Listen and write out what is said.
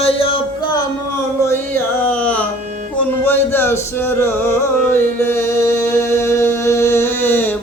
প্রাণ লইয়া কোন বৈদেশে রইলে।